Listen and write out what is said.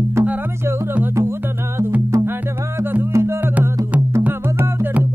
Arami sheuranga chudanadu. Ande vaga duilorangadu. Amazaw.